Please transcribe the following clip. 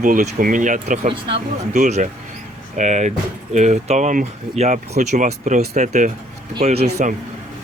Булочку. Я трохи Смачна була? Дуже. То вам я хочу вас пригостити такою ж сам.